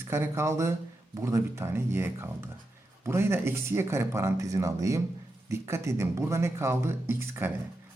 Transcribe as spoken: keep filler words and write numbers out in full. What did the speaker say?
Kare kaldı. Burada bir tane y kaldı. Burayı da eksi y kare parantezine alayım. Dikkat edin, burada ne kaldı? X kare.